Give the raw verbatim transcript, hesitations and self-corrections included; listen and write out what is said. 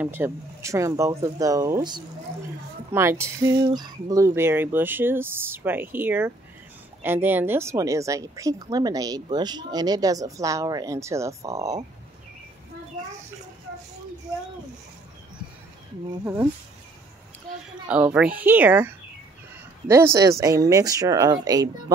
To trim both of those. My two blueberry bushes right here. And then this one is a pink lemonade bush, and it doesn't flower until the fall. Mm-hmm. Over here, this is a mixture of a